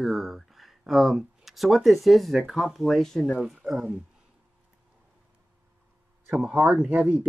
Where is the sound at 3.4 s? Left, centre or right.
Centre.